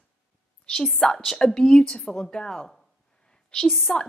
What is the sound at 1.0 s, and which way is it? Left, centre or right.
A woman's voice, centre.